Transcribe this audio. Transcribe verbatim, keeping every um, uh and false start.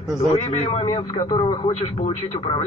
Выбери момент, с которого хочешь получить управление.